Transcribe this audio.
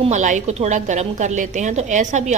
मलाई को थोड़ा गर्म कर लेते हैं। तो ऐसा भी।